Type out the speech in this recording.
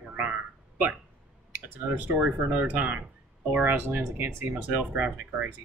Were mine. But that's another story for another time. Polarized lens, I can't see myself, drives me crazy.